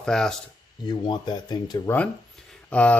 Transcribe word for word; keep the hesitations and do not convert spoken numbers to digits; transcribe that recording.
Fast you want that thing to run. Uh,